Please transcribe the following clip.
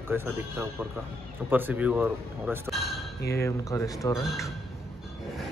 कैसा दिखता है ऊपर का, ऊपर से व्यू और रेस्टोरेंट। ये है उनका रेस्टोरेंट।